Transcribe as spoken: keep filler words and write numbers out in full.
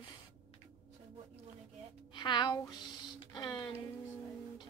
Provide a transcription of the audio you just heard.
So what you want to get house and.